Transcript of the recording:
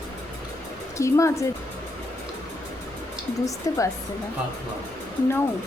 কি মাছ বুঝতে পারছি না। নো।